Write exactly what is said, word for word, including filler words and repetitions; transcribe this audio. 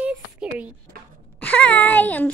Scary. Hi, I'm.